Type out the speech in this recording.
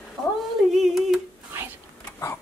Ollie. Right. Oh.